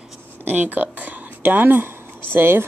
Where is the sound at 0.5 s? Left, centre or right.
Right.